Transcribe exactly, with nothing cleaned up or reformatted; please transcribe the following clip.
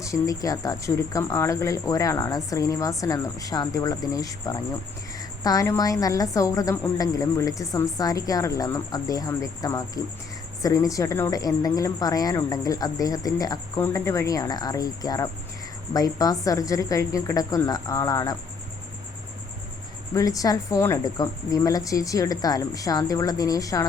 ചിന്തിക്കാത്ത ചുരുക്കം ആളുകളിൽ ഒരാളാണ് ശ്രീനിവാസനെന്നും ശാന്തിവിള ദിനേശ് പറഞ്ഞു. താനുമായി നല്ല സൗഹൃദം ഉണ്ടെങ്കിലും വിളിച്ച് സംസാരിക്കാറില്ലെന്നും അദ്ദേഹം വ്യക്തമാക്കി. ശ്രീനിച്ചേട്ടനോട് എന്തെങ്കിലും പറയാനുണ്ടെങ്കിൽ അദ്ദേഹത്തിന്റെ അക്കൗണ്ടന്റ് വഴിയാണ് അറിയിക്കാറ്. ബൈപാസ് സർജറി കഴിഞ്ഞു കിടക്കുന്ന ആളാണ്. വിളിച്ചാൽ ഫോൺ എടുക്കും. വിമല ചേച്ചി എടുത്താലും ശാന്തിവിള ദിനേശാണെന്ന്.